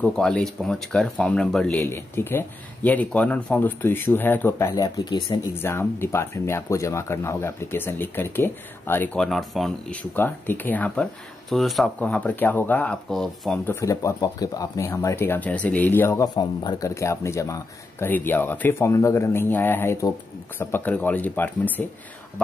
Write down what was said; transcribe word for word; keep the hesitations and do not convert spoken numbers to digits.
को कॉलेज पहुंचकर form number ले लें, ठीक है। यह required not form दोस्तों इशू है तो पहले application exam department में आपको जमा करना होगा एप्लीकेशन लिख करके required not form issue का, ठीक है। यहाँ पर तो दोस्तों आपको वहाँ पर क्या होगा, आपको फॉर्म तो फिलअप आप, आपके आपने हमारे टेलीग्राम चैनल से ले लिया होगा, फॉर्म भर करके आपने जमा कर ही दिया होगा। फिर फॉर्म नंबर अगर नहीं आया है तो संपर्क करें कॉलेज डिपार्टमेंट से।